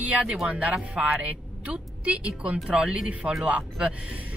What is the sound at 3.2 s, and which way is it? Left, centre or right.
Speech, right.